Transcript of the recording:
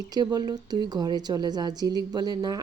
ঝিলিককে বলল, তুই ঘরে চলে যা। ঝিলিক বলে, না।